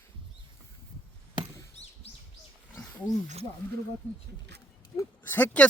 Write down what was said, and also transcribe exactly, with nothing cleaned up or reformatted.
어우, 이거 안 들어가 도대체. 새끼.